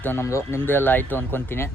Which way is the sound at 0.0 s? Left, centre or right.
Centre.